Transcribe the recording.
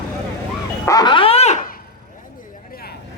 ఆహా!